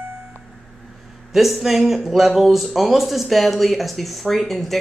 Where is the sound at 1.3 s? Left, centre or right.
Centre.